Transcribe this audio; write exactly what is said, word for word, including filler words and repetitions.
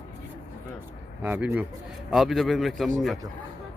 Ha, bilmiyorum. Abi de benim reklamımı yap.